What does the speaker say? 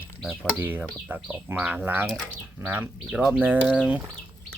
ได้พอดีเราก็ตักออกมาล้างน้ำอีกรอบหนึ่ง